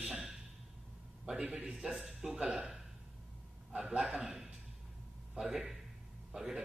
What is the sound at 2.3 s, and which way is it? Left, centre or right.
Speech, centre.